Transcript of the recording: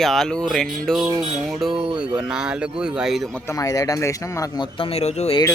ఆలు 2, 3, ఇగో 4, ఇగో 5, మొత్తం 5 ఐటమ్లు వేసినాం. మనకు మొత్తం ఈరోజు 7.